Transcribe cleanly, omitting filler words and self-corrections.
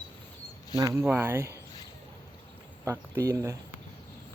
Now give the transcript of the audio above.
น้ำหวาย ปักตีนเลย